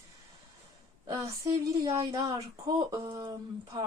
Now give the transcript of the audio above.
Sevgili yaylar,